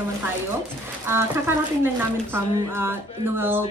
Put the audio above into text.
Naman tayo. Kakarating lang namin from Noel.